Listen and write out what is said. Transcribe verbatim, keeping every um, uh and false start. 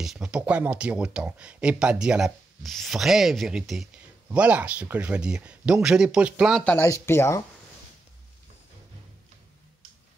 Pourquoi mentir autant et pas dire la vraie vérité? Voilà ce que je veux dire. Donc je dépose plainte à la S P A.